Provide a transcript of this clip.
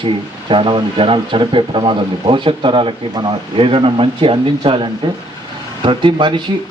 చాలామంది జనాలు చనిపోయే ప్రమాదం ఉంది. భవిష్యత్ తరాలకి మనం ఏదైనా మంచి అందించాలంటే ప్రతి మనిషి.